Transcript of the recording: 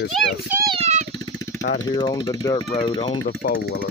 Good stuff. Out here on the dirt road on the four-wheeler.